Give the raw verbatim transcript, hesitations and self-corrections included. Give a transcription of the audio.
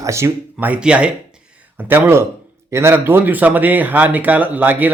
अशी माहिती आहे. आणि त्यामुळं येणाऱ्या दोन दिवसामध्ये हा निकाल लागेल.